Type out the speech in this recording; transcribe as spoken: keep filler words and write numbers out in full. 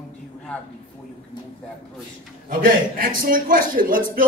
Do you have before you can move that person? Okay, excellent question. Let's build.